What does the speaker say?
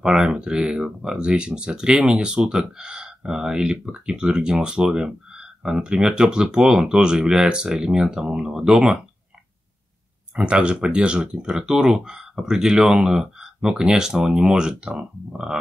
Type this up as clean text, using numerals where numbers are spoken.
Параметры в зависимости от времени суток или по каким-то другим условиям. Например, теплый пол, он тоже является элементом умного дома. Он также поддерживает температуру определенную, но, конечно, он не может там